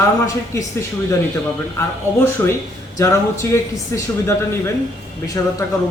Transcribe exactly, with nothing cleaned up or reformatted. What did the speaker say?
চার মাসের কিস্তির সুবিধা নিতে পারবেন। আর অবশ্যই যারা হচ্ছে গিয়ে কিস্তির সুবিধাটা নেবেন, বিশ হাজার টাকার।